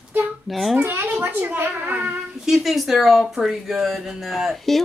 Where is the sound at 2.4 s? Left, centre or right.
Centre.